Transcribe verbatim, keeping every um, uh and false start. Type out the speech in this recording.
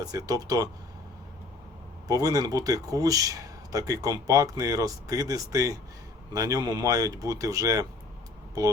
Тобто повинен бути кущ такий компактний, розкидистий, на ньому мають бути вже плоди.